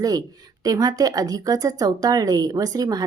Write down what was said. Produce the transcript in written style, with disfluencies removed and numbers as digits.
तेव्हा ते अधिकच चवताळले व श्री.